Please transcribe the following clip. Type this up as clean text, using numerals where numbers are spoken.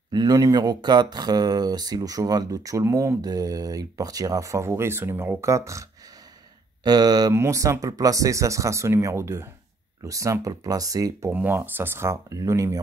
Le numéro 4, c'est le cheval de tout le monde. Il partira favori, ce numéro 4. Mon simple placé, ça sera ce numéro 2. Le simple placé, pour moi, ça sera le numéro.